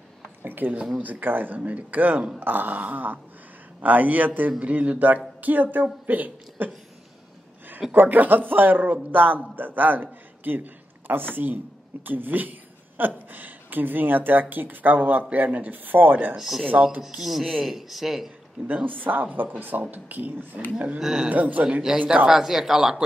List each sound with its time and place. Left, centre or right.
0.4 s a sound: right
1.0 s a woman's voice: right
7.9 s a man's voice: right
16.3 s speech: centre
16.6 s speech: right
17.0 s speech: centre
18.9 s speech: right
21.0 s speech: centre
21.3 s speech: right
22.3 s speech: centre